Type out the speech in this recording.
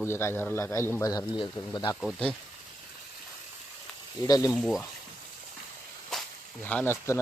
बघूया काय धरला, काय लिंबा धरली तुमका दाखवते. इडा लिंबू हा. लहान असताना.